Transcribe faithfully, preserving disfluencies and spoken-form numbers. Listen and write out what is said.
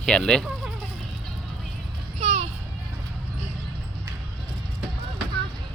แขนเลย